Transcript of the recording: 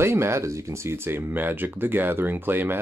Playmat. As you can see, it's a Magic the Gathering playmat.